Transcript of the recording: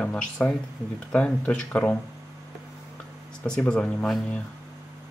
Наш сайт viptime.ru. Спасибо за внимание.